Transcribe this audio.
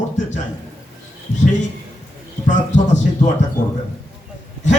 করতে চাই, সেই প্রার্থনা, সেই দোয়াটা করবেন।